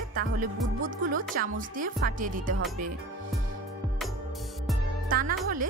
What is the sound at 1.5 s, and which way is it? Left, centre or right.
Speech, right.